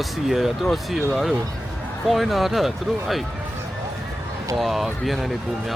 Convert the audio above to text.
စီရတော်တော်စီရအဲ့လို foreigner ထက်သူတို့အဲ့ဟို VNN တွေပိုများ။